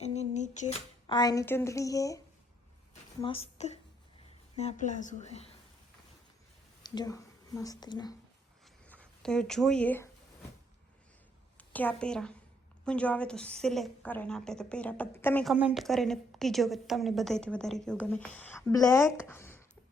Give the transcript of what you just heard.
એની નીચે આ એની ચુંદડી છે મસ્ત, ને આ પ્લાઝો છે, જો મસ્તીના. તો એ જોઈએ કે આ પહેરા. હું જો આવે તો સિલેક્ટ કરે ને આપે તો પહેરા, પણ તમે કમેન્ટ કરીને કીજો કે તમને બધાથી વધારે કેવું ગમે, બ્લેક.